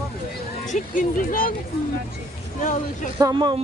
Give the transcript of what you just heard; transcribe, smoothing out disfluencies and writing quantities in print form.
Çık gündüz al. Ne alacak? Tamam.